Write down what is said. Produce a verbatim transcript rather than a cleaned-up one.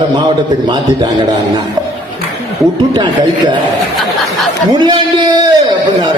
மாவட்டத்துக்கு மாத்திட்டாங்கடா. விட்டுட்டான் கைத்த. முனியாண்டி அப்படின்னாரு.